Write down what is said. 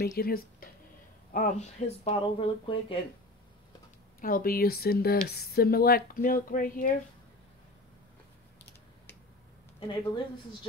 Making his bottle really quick, and I'll be using the Similac milk right here. And I believe this is